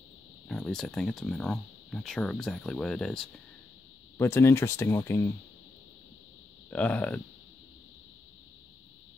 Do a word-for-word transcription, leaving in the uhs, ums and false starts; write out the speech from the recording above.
Or at least I think it's a mineral. I'm not sure exactly what it is. But it's an interesting looking uh,